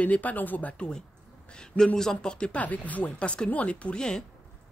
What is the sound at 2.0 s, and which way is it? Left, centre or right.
Speech, centre.